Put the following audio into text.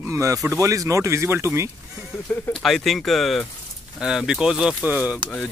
Football is not visible to me. I think because of.